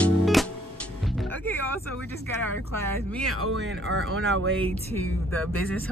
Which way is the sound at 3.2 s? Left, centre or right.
Right.